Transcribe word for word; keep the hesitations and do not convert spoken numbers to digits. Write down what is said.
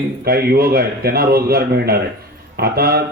काही युवक आहेत, त्यांना रोजगार मिळणार आहे. आता.